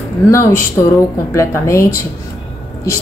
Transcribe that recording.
Não estourou completamente.